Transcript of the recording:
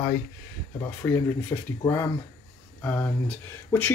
About 350 gram, and which